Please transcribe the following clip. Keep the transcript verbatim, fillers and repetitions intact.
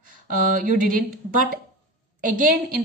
uh, you didn't. But again in